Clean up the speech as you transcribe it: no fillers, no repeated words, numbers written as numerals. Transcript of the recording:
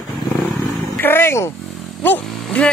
Kering. Loh,